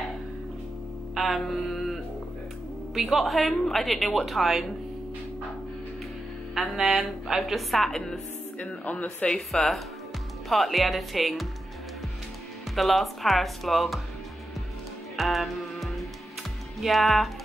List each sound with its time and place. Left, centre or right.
1.1 s mantra: centre
2.9 s a woman's voice: centre
6.5 s a woman's voice: centre
8.5 s speech: left
9.5 s a woman's voice: centre
12.7 s a woman's voice: centre
15.1 s music: centre
16.8 s a woman's voice: centre